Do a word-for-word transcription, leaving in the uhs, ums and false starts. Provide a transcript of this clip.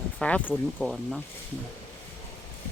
ฟ้าฝนก่อนเนาะ